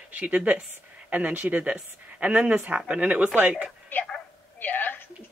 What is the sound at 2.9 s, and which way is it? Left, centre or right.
Speech, right.